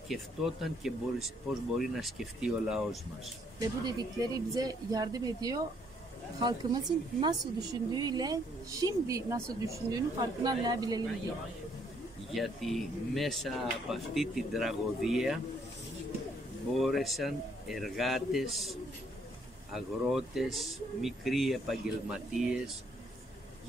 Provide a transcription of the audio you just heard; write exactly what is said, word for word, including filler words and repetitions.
Σκεφτόταν και πώς μπορεί να σκεφτεί ο λαός μας. Ve bu dedikleri bize yardım ediyor. Halkımızın nasıl düşündüğüyle şimdi nasıl düşündüğünün farkını anlayabilelim diye. Γιατί μέσα από αυτή την τραγωδία μπόρεσαν εργάτες, αγρότες, μικροί επαγγελματίες.